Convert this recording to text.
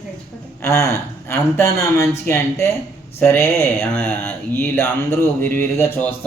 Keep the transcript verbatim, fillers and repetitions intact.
ఆ, అంతా నా మంచికి అంటే సరే, వీళ్ళు అందరూ విరివిరిగా చూస్తారు.